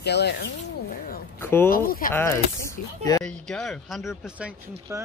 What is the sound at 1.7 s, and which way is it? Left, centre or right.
Speech, left.